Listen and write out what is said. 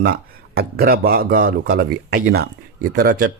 అగ్రభాగాలు కలవి అయిన ఇతర చెట్ల.